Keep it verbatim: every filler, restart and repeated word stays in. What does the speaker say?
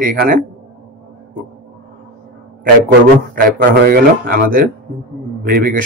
এখানে টাইপ করব। টাইপ করা হয়ে গেল আমাদের ভেরিফিকেশন।